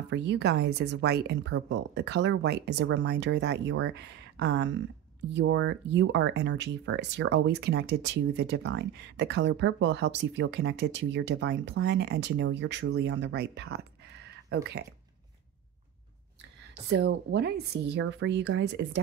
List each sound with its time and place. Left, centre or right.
0.1 s speech: right
16.9 s speech: right